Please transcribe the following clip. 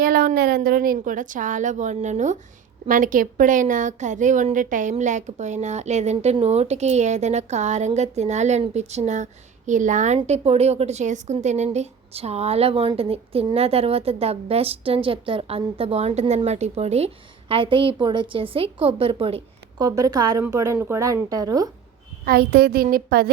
ఎలా ఉన్నారు అందరూ? నేను కూడా చాలా బాగున్నాను. మనకి ఎప్పుడైనా కర్రీ వండే టైం లేకపోయినా, లేదంటే నోటికి ఏదైనా కారంగా తినాలి అనిపించినా ఇలాంటి పొడి ఒకటి చేసుకుని తినండి, చాలా బాగుంటుంది. తిన్న తర్వాత the best అని చెప్తారు, అంత బాగుంటుంది అనమాట ఈ పొడి. అయితే ఈ పొడి వచ్చేసి కొబ్బరి పొడి, కొబ్బరి కారం పొడి అని కూడా అంటారు. అయితే దీన్ని 10